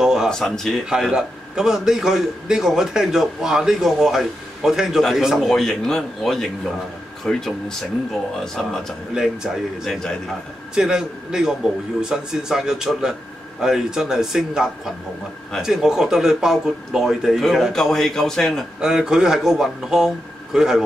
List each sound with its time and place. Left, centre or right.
0.0 s a sound: centre
0.3 s a man's voice: centre
0.8 s a man's voice: centre
9.1 s a man's voice: centre
18.8 s a man's voice: centre